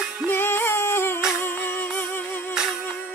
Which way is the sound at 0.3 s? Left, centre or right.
Left.